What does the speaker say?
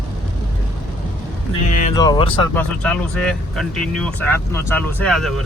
ને જો વરસાદ પાછો ચાલુ છે, કન્ટિન્યુ રાતનો ચાલુ છે આજે.